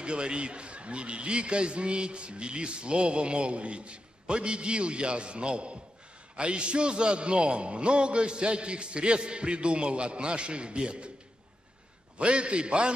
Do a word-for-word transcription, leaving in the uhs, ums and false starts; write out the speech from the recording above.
Говорит, не вели казнить, вели слово молвить. Победил я озноб. А еще заодно много всяких средств придумал от наших бед. В этой банке.